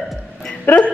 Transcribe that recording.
Terus.